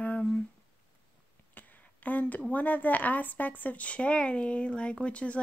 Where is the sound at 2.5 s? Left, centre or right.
Left.